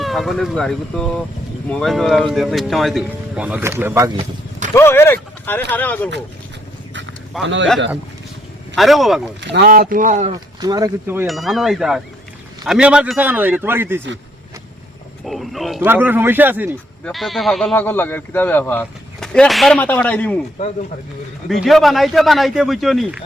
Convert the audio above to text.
পাগলে গাড়ি তো মোবাইল দেখলে ইচ্ছা মারি দিব, ফোন দেখলে বাগি। ও, এরে, আরে, আরে পাগল কো। কানো যাইতা? আরে কো পাগল। না, তোমারে কিচ্ছু কইয়ার না, কানো যাইতা? আমি আমার দেশে কানো যাই না, তোমার কিতা অইছে? তোমার কোনো সমস্যা আছে নি? দেখতে তো পাগল পাগল লাগে, কিতা ব্যাপার? একবার মাথা ফাটাই দিমু। ভিডিও বানাইতে বানাইতে বুঝছো নি?